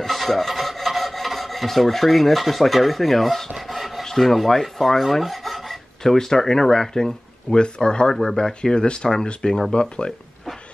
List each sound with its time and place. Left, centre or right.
0.0 s filing: centre
4.0 s rub: centre
5.1 s filing: centre
6.1 s speech: centre
8.1 s speech: centre